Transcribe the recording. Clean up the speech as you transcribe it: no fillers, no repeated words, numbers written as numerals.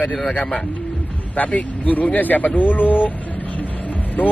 Ajaran agama. Tapi gurunya siapa dulu?